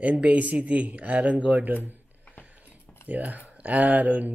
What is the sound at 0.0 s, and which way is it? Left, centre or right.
Speech, right.